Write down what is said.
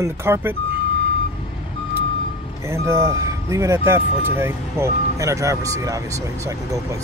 The carpet, and leave it at that for today. Well, and our driver's seat, obviously, so I can go places.